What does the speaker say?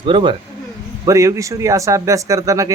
बरोबर. बरं योगेश्वरी, असा अभ्यास करताना काही